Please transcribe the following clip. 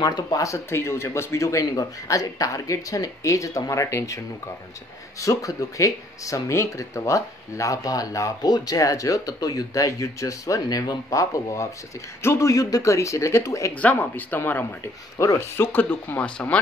મારે તો પાસ જ થઈ જવું છે, બસ, બીજું કંઈ નહીં કરો. આ જે ટાર્ગેટ છે ને, એ જ તમારા ટેન્શનનું કારણ છે. સુખ દુઃખે સમે કૃત્વા લાભા લાભો જયા જયો તતો યુદ્ધાય યુજ્જસ્વ નૈવમ પાપ વવાપ્સ્યસી. જો તું યુદ્ધ કરીશ, એટલે કે તું એક્ઝામ આપીશ તમારા માટે, બરોબર, સુખ દુઃખમાં સમાન.